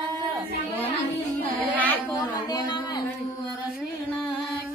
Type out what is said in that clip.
ವನದಿಂದ ಬರುವುದು ಅರಶಿಣ.